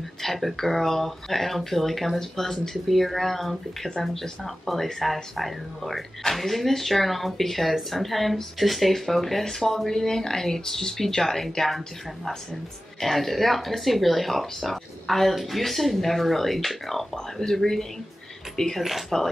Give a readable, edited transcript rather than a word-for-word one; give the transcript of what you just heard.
Type of girl. I don't feel like I'm as pleasant to be around because I'm just not fully satisfied in the Lord. I'm using this journal because sometimes to stay focused while reading, I need to just be jotting down different lessons, and it honestly really helps. So I used to never really journal while I was reading because I felt like